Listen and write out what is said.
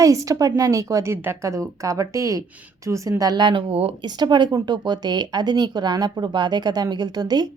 ఇష్టపడినా నీకు అది దక్కదు. కాబట్టి చూసిందల్లా నువ్వు ఇష్టపడుకుంటూ పోతే అది నీకు రానప్పుడు బాధే కదా మిగులుతుంది.